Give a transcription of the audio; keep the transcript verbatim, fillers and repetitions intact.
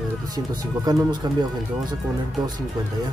doscientos cinco. Acá no hemos cambiado, gente. Vamos a poner doscientos cincuenta, ¿ya?